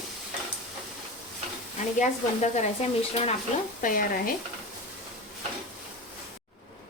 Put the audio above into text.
आणि गॅस बंद करायचा. मिश्रण आपलं तयार आहे.